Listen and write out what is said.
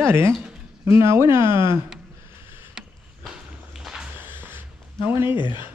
¿Eh? Una buena idea.